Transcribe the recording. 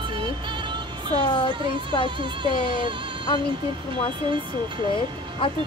Să trăiți cu aceste amintiri frumoase în suflet, atât.